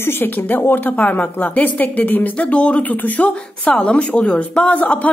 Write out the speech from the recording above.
Şu şekilde orta parmakla desteklediğimizde doğru tutuşu sağlamış oluyoruz. Bazı aparat